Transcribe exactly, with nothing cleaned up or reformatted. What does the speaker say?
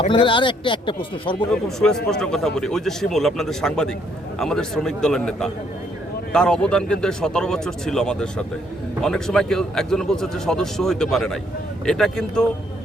আপনাদের আর একটা একটা প্রশ্ন সর্ব খুব সুস্পষ্ট কথা বলি, ওই যে শিমুল আপনাদের সাংবাদিক, আমাদের শ্রমিক দলের নেতা, তার অবদান কিন্তু এই সতেরো বছর ছিল আমাদের সাথে। অনেক সময় কেউ একজন বলছে যে সদস্য হইতে পারে নাই, এটা কিন্তু।